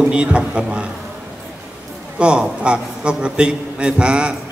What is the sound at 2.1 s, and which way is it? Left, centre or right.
A man's voice, centre.